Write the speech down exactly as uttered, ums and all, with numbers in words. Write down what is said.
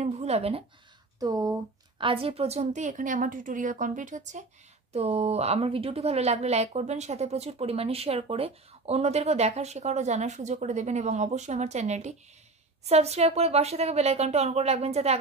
ভুল হবে না। তো আজ এই পর্যন্তই, এখানে আমার টিউটোরিয়াল কমপ্লিট হচ্ছে। তো আমার ভিডিওটি ভালো লাগলে লাইক করবেন, সাথে প্রচুর পরিমাণে শেয়ার করে অন্যদেরকেও দেখার, শেখার ও জানার সুযোগ করে দেবেন এবং অবশ্যই আমার চ্যানেলটি সাবস্ক্রাইব করে পাশে থাকা বেল আইকনটা অন করে রাখবেন যাতে।